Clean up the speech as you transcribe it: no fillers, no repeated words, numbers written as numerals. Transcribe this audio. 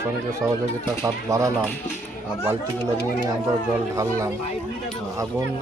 সঙ্গে সহযোগিতার হাত বাড়ালাম, বালতিগুলো নিয়ে নিয়ে আমরা জল ঢাললাম। আগুন।